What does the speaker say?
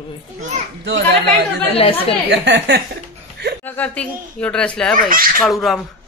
2000 less करके। क्या करती, यो ड्रेस लाया भाई कालू राम।